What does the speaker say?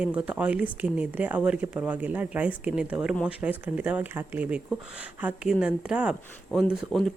ಏನು ಗೊತ್ತಾ, oily skin ಇದ್ದರೆ ಅವರಿಗೆ ಪರವಾಗಿಲ್ಲ, ಡ್ರೈ ಸ್ಕಿನ್ ಇದ್ದವರು ಮಾಯ್ಶ್ಚರೈಸ್ ಖಂಡಿತವಾಗಿ ಹಾಕಲೇಬೇಕು. ಹಾಕಿದ ನಂತರ ಒಂದು ಒಂದು.